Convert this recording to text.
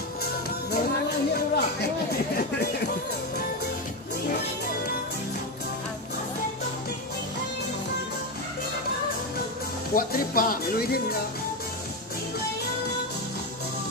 Kuat tri pa, lui din ya.